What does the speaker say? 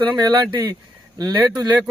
ఎలాంటి లేటు లేకుండా.